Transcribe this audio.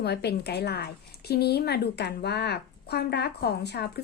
ไว้เป็น guideline ทีนี้มาดูกันว่าความรักของชาวพฤ